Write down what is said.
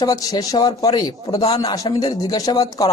শেষ হওয়ার পরেই প্রধান আসামিদের জিজ্ঞাসাবাদ করা।